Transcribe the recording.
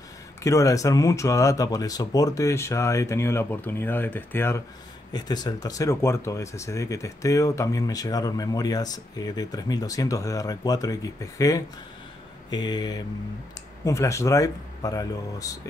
Quiero agradecer mucho a Data por el soporte. Ya he tenido la oportunidad de testear. Este es el tercer o cuarto SSD que testeo. También me llegaron memorias de 3200 DDR4 XPG. Un flash drive para los